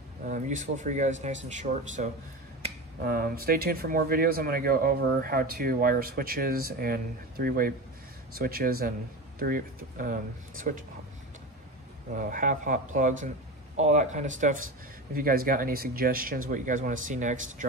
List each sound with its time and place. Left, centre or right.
0.3 s speech: right
12.2 s speech: right